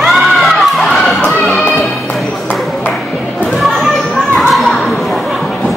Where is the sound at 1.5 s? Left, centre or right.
Centre.